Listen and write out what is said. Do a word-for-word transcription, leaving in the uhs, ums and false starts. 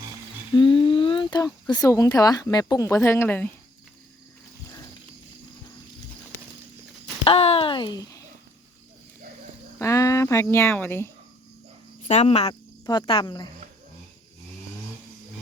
อืมเท่าคือสูงแถวะแม่ปุ้งบ่เทิงอะไรนี่ เอ้ย ป้าพักยาวอะดิ สามหมากพอต่ำเลย